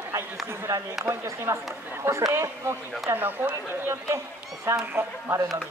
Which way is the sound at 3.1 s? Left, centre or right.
Right.